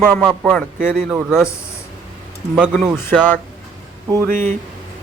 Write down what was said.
જમવામાં પણ કેરીનો રસ, મગનું શાક, પૂરી.